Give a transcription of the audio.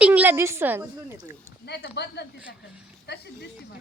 टिंगला दिसन. नाही तर बदलन तिच्याकडे तशीच दिसती.